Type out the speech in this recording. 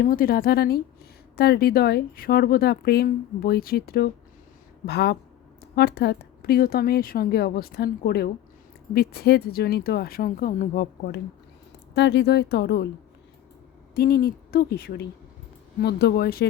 শ্রীমতী রাধারানী তার হৃদয় সর্বদা প্রেম, বৈচিত্র্য, ভাব অর্থাৎ প্রিয়তমের সঙ্গে অবস্থান করেও বিচ্ছেদজনিত আশঙ্কা অনুভব করেন। তার হৃদয় তরল, তিনি নিত্য কিশোরী। মধ্যবয়সের।